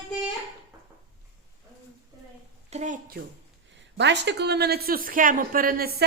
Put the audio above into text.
Третю. Бачите, коли ми на цю схему перенесемо.